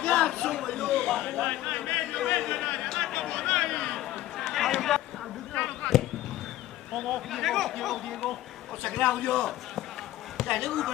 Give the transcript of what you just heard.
Cazzo, voglio! Dai, meglio, meglio, dai, dai, dai! Diego, Diego, Diego. Forza Claudio! Dai, recupera!